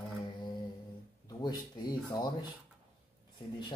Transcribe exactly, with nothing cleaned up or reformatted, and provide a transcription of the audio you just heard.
É, duas, três horas. Você deixa.